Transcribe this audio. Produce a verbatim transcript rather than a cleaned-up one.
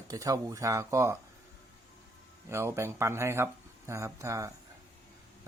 จะเช่าบูชาก็ เดี๋ยวแบ่งปันให้ครับนะครับ ถ้า